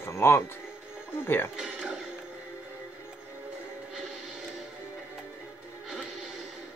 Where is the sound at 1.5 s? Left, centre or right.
Centre.